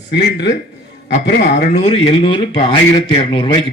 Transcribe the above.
Cylinder அப்புறம் 600, 700, இப்போ 1200 ரூபாய்க்கு.